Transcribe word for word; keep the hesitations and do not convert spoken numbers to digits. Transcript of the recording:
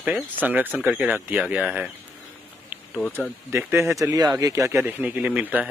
पे संरक्षण करके रख दिया गया है। तो देखते हैं, चलिए आगे क्या क्या देखने के लिए मिलता है।